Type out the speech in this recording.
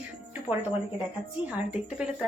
একটু পরে তোমাদেরকে দেখাচ্ছি। আর দেখতে পেলে তো।